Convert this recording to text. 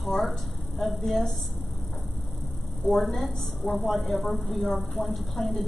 Part of this ordinance or whatever, we are going to plan to